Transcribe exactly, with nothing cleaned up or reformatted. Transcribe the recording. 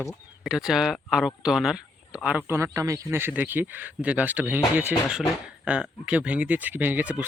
এটা হচ্ছে আরক্ত আনার। তো আরক্ত আনারটা আমি এখানে এসে দেখি যে গাছটা ভেঙে গিয়েছে। আসলে কেউ ভেঙে দিয়েছে কি ভেঙে গেছে বুঝতে।